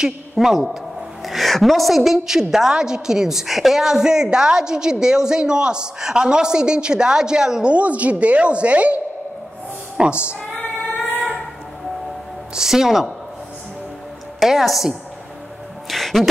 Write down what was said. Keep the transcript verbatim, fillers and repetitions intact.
Uma luta. Nossa identidade, queridos, é a verdade de Deus em nós. A nossa identidade é a luz de Deus em nós. Sim ou não? É assim.